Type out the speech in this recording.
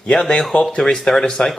Yeah, they hope to restart a cycle.